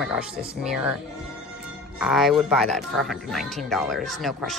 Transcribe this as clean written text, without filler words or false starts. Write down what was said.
My gosh, this mirror. I would buy that for $119, no question.